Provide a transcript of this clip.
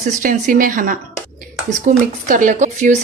Consistency में हना इसको मिक्स कर ले को। फ्यू।